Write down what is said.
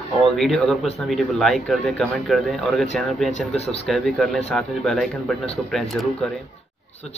और वीडियो अगर पसंद वीडियो को लाइक कर दें, कमेंट कर दें और अगर चैनल पर चैनल को सब्सक्राइब भी कर लें, साथ में जो bell icon button है उसको प्रेस ज़रूर करें। सो।